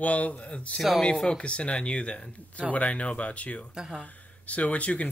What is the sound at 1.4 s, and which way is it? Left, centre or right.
Speech, left.